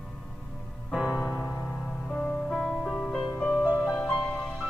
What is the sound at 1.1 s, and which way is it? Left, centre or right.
Music, left.